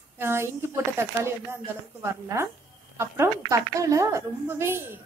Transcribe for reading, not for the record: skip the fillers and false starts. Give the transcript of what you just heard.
இங்கே போட்ட தக்காளி வந்து அந்த அளவுக்கு வரல. அப்புறம் கத்தாழை ரொம்பவே